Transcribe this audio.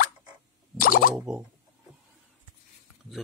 Global.